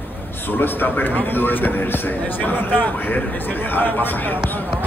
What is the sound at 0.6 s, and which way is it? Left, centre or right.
A man's voice, left.